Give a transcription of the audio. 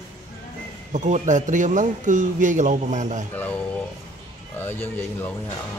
ប្រកួតដែលត្រៀមហ្នឹងគឺវាយគីឡូប្រហែលដែរ? គីឡូយើងនិយាយគីឡូនេះ។